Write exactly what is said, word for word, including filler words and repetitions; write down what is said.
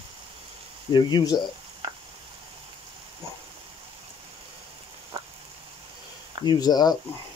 You use it, use it up.